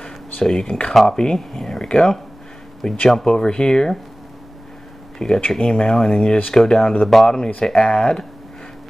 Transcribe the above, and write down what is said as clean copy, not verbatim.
So you can copy. Here we go. We jump over here. You got your email, and then you just go down to the bottom and you say add.